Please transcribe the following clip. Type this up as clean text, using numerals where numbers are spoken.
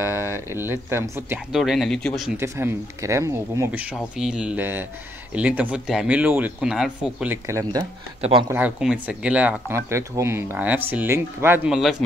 اللي انت المفروض تحضره يعني اليوتيوب عشان تفهم الكلام، وهما بيشرحوا فيه اللي انت المفروض تعمله واللي تكون عارفه وكل الكلام ده. طبعا كل حاجة بتكون متسجله على القناة بتاعتهم على نفس ال link بعد ما ال live.